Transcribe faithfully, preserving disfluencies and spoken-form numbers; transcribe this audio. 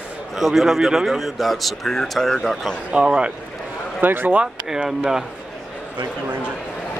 Uh, w w w dot superior tire dot com. All right. Thanks a lot, and uh, thank you, Ranger.